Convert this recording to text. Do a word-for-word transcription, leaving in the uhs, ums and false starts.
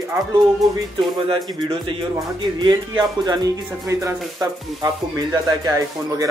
आप लोगों को भी चोर बाजार की वीडियो चाहिए और वहाँ की रियलिटी आपको जाननी है कि सच में इतना सस्ता आपको मिल जाता है क्या आईफोन वगैरह।